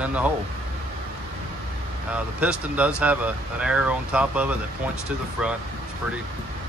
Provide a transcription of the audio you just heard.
In the hole. The piston does have an arrow on top of it that points to the front. It's pretty